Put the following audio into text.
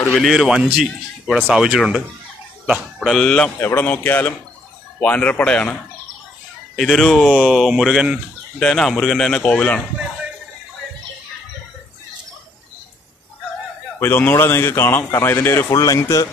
ഒരു വലിയൊരു വഞ്ചി ഇവിടെ സ്ഥാപിച്ചിട്ടുണ്ട്. ഇവിടെ എല്ലാം എവിടെ നോക്കിയാലും വാനരപ്പടയാണ്. ഇതൊരു മുരുകന്റെ തന്നെ കോവിലാണ്. അപ്പോൾ ഇതൊന്നുകൂടെ നിങ്ങൾക്ക് കാണാം, കാരണം ഇതിന്റെ ഒരു ഫുൾ ലെങ്ത്.